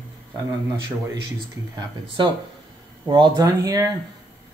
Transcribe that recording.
I'm not sure what issues can happen. So we're all done here.